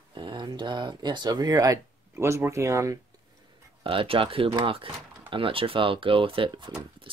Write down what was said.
And yeah, so over here I was working on Jakku mock. I'm not sure if I'll go with it from the